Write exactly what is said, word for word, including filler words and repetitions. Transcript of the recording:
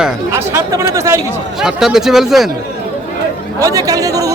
আর সাতটা মানে বেচা হয়ে গেছে। সাতটা বেচে ফেলছেন? ওই যে কালকে গরু।